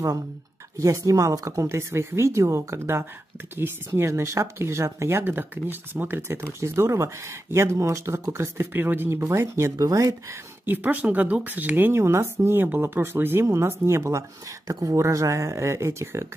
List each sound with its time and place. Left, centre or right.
0.7 s speech: right
10.6 s speech: right